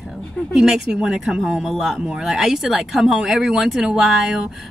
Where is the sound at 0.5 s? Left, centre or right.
Centre.